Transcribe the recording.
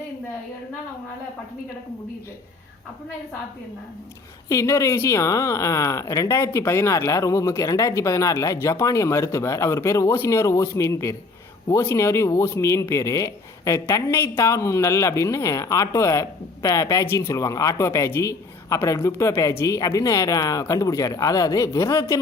இந்த 7 நாள் அவங்களால பட்டினி கிடக்க முடியுது அப்படின்னா இது சாத்தியம் தான். இன்னொரு விஷயம், 2016 ரொம்ப முக்கியம். 2016 ஜப்பானிய மருத்துவர், அவர் பேர் ஓசினோரி ஓஸ்மின்னு பேர், ஓசினோரி ஓஸ்மின்னு பேர். தன்னை தான் உண்ணல் அப்படின்னு ஆட்டோ பேஜின்னு சொல்லுவாங்க. ஆட்டோ பேஜி, அப்புறம் லிப்டோ பேஜி அப்படின்னு கண்டுபிடிச்சார். அதாவது விரதத்தின்.